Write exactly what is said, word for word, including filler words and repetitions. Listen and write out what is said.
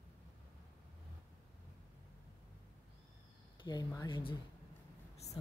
Aqui é a imagem de